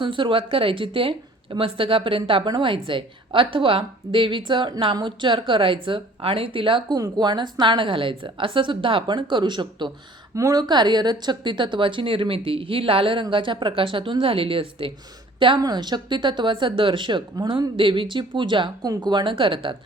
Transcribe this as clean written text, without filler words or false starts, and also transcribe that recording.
सुरुवात करायची ते मस्तकापर्यंत आपण व्हायचं आहे. अथवा देवीचं नामोच्चार करायचं आणि तिला कुंकवानं स्नान घालायचं, असं सुद्धा आपण करू शकतो. मूळ कार्यरत शक्तितत्वाची निर्मिती ही लाल रंगाच्या प्रकाशातून झालेली असते. त्यामुळं शक्तितत्वाचा दर्शक म्हणून देवीची पूजा कुंकवानं करतात.